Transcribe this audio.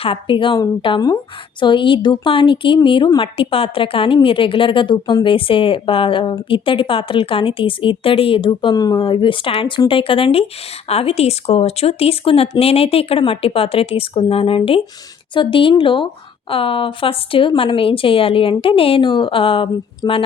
హ్యాపీగా ఉంటాము. సో ఈ ధూపానికి మీరు మట్టి పాత్ర కానీ, మీరు రెగ్యులర్గా ధూపం వేసే ఇత్తడి పాత్రలు కానీ ఇత్తడి ధూపం ఇవి స్టాండ్స్ ఉంటాయి కదండి, అవి తీసుకోవచ్చు. నేనైతే ఇక్కడ మట్టి పాత్రే తీసుకున్నానండి. సో దీనిలో ఫస్ట్ మనం ఏం చేయాలి అంటే, నేను మన